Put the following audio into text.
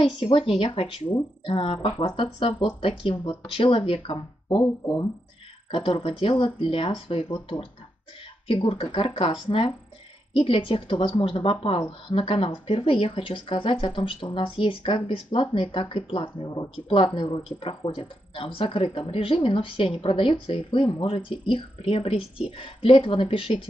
И сегодня я хочу похвастаться вот таким вот человеком-пауком, которого делала для своего торта. Фигурка каркасная. И для тех, кто, возможно, попал на канал впервые, я хочу сказать о том, что у нас есть как бесплатные, так и платные уроки. Платные уроки проходят в закрытом режиме, но все они продаются, и вы можете их приобрести. Для этого напишите